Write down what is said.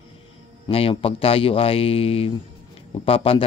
Ngayon, pag tayo ay magpapaandar